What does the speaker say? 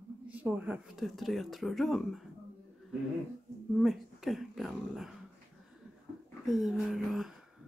Så häftigt retrorum. Mycket gamla skivor och.